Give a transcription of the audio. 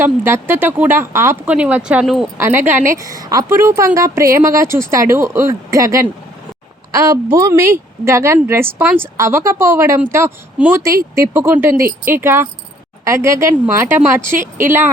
దత్తత కూడా ఆపుకొని వచ్చాను అనగానే అపురూపంగా ప్రేమగా చూస్తాడు గగన్. భూమి గగన్ రెస్పాన్స్ అవ్వకపోవడంతో మూతి తిప్పుకుంటుంది. ఇక గగన్ మాట మార్చి ఇలా.